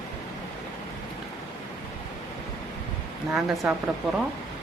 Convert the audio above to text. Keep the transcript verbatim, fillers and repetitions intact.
நாங்கள் சாப்பிட போகிறோம்.